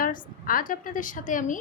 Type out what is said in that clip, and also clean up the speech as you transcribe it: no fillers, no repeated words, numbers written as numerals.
আজ আপনাদের সাথে আমি